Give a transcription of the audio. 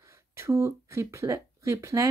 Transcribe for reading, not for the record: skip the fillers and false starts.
To replenish.